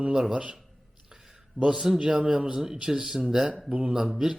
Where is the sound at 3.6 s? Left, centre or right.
Right.